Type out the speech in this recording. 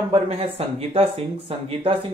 Number में है संगीता सिंह। संगीता सिंह।